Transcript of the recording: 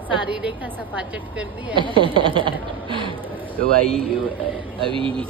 सारी रेखा सफाचट कर दी है। तो भाई अभी।